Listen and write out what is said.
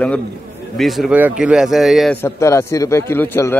20 रुपए का किलो, ऐसे ये 70-80 रुपए किलो चल रहा है।